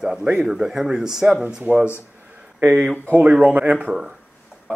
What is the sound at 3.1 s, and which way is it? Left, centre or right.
Speech, right.